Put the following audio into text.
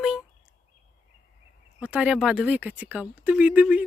Ота ряба, диви, яка цікава. Диви, диви.